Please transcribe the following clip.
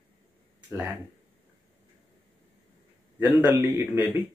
land. Generally, it may be